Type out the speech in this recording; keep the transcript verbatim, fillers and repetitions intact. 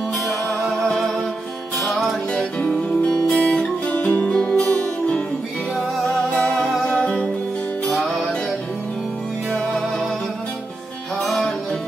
Hallelujah, hallelujah, hallelujah.